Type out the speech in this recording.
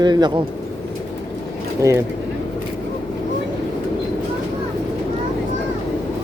Rin ako. Ayan.